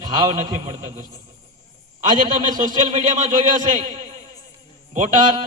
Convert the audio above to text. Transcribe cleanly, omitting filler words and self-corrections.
ભાવ નથી મળતા દોસ્તો. આજે તમે સોશિયલ મીડિયામાં જોયું હશે, બોટાદ.